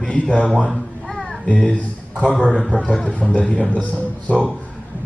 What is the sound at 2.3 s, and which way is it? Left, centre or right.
Speech, left.